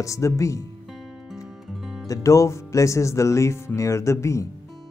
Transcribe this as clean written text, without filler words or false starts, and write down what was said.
The bee. The dove places the leaf near the bee.